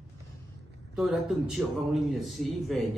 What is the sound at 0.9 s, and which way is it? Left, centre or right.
A man's voice, centre.